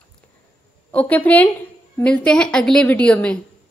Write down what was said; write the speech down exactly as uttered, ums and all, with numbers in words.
Okay friend, मिलते हैं अगले वीडियो में।